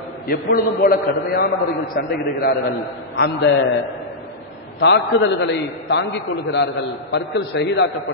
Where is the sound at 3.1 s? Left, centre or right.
Left.